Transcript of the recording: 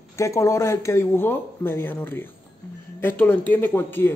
¿Qué color es el que dibujó? Mediano riesgo. Esto lo entiende cualquiera.